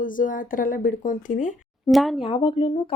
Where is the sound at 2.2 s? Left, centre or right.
Left.